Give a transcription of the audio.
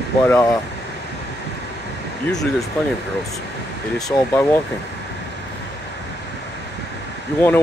But usually there's plenty of girls. It is solved by walking. You want to